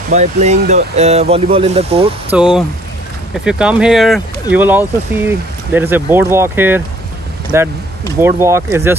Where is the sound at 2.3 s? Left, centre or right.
Centre.